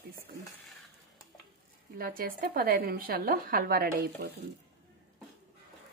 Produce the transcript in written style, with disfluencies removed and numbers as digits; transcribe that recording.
తీసుకుందాం. ఇలా చేస్తే 15 నిమిషాల్లో హల్వా రెడీ అయిపోతుంది.